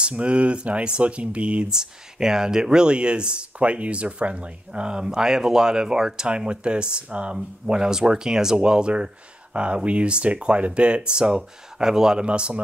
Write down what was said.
Smooth, nice looking beads, and it really is quite user-friendly. I have a lot of arc time with this. When I was working as a welder, we used it quite a bit, so I have a lot of muscle